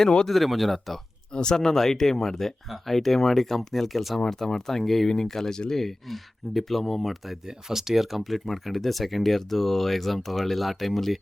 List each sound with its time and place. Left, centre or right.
0.3 s speech: centre
1.3 s speech: left; by 4.2 s centre
4.2 s speech: left
4.8 s speech: centre
5.0 s speech: centre
7.4 s speech: centre
8.4 s speech: centre